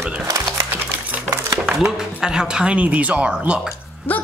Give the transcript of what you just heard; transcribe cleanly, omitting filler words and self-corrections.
Over there. Look at how tiny these are. Look. Look,